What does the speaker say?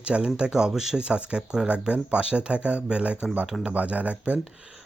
চ্যানেলটাকে অবশ্যই সাবস্ক্রাইব করে রাখবেন, পাশে থাকা বেল আইকন বাটনটা বাজায় রাখবেন।